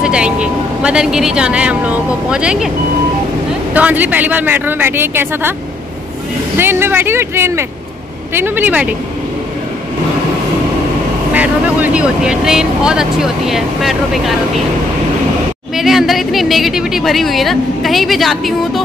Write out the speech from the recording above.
से जाएंगे, मदनगिरी जाना है हम लोगों को, पहुंच जाएंगे। तो अंजलि पहली बार मेट्रो में बैठी है, कैसा था? ट्रेन में बैठी हुई? ट्रेन में भी नहीं बैठी। मेट्रो में उल्टी होती है, ट्रेन बहुत अच्छी होती है, मेट्रो बेकार होती है। मेरे अंदर इतनी नेगेटिविटी भरी हुई है ना, कहीं भी जाती हूँ तो।